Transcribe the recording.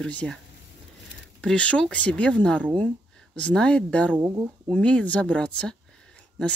Друзья. Пришел к себе в нору, знает дорогу, умеет забраться. На